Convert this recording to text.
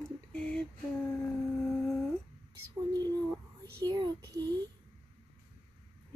Just want you to know we're all here, okay?